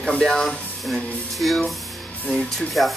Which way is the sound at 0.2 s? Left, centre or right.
Centre.